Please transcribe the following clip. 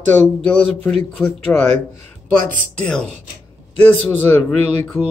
So that was a pretty quick drive, but still, this was a really cool